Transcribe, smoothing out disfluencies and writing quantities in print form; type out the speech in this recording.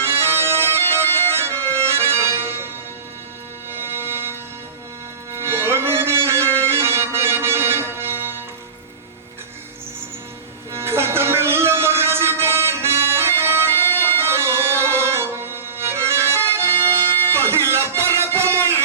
కథమెల్ల మరచి పదిల పరపము.